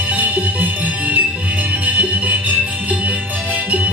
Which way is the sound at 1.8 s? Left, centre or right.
Right.